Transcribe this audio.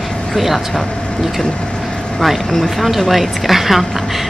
You've got your laptop out, you can write, and we found a way to get around that.